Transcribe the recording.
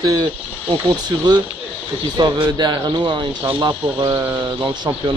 On compte sur eux, faut qu'ils soient derrière nous, hein, إن شاء الله, dans le championnat.